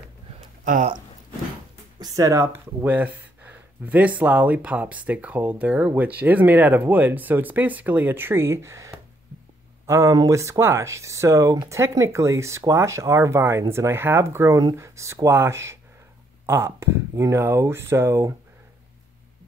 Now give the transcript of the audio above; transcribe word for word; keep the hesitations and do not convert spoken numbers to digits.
Uh, set up with this lollipop stick holder, which is made out of wood, so it's basically a tree um, with squash. So technically, squash are vines, and I have grown squash up, you know, so